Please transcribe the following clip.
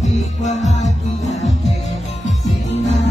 Kwa haki yake. Sina.